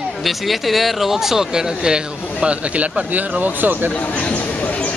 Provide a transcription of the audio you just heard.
Decidí esta idea de Robot Soccer, que para alquilar partidos de Robot Soccer.